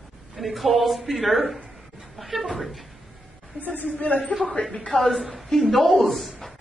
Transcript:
And he calls Peter a hypocrite. He says he's been a hypocrite because he knows.